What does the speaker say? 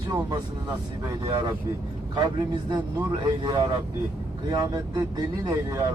Olmasını nasip eyle ya Rabbi. Kabrimizde nur eyle ya Rabbi. Kıyamette delil eyle ya.